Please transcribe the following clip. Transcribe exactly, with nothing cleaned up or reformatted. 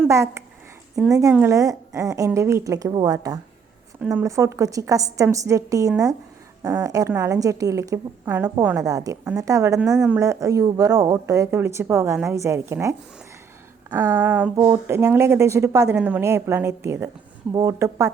Back. ഇന്ന് ഞങ്ങൾ എന്റെ വീട്ടിലേക്ക് പോവാട്ടാ. നമ്മൾ ഫോർട്ട് കൊച്ചി കസ്റ്റംസ് ജെട്ടിയിൽ നിന്ന് എറണാകുളം ജെട്ടിയിലേക്ക് ആണ് പോണത് ആദ്യം. എന്നിട്ട് അവിടെ നിന്ന് നമ്മൾ യൂബറോ ഓട്ടോയൊക്കെ വിളിച്ച് പോകാമെന്നാണ് വിചാരിക്കണേ. ബോട്ട് ഞങ്ങൾ ഏകദേശം ഒരു പതിനൊന്ന് മണിയായപ്പോഴാണ് എത്തിയത്. ബോട്ട്.